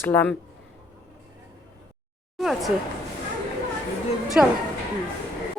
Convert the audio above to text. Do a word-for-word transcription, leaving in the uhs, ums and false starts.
আসলাম। আছে, চল।